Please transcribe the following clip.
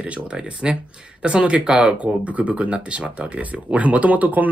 る状態ですね。で、その結果、こう、ブクブクになってしまったわけですよ。俺もともとこん